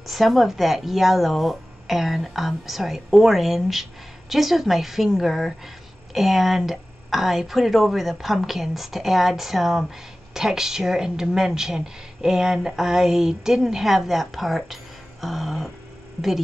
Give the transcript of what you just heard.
Some of that yellow and, orange, just with my finger, and I put it over the pumpkins to add some texture and dimension, and I didn't have that part video.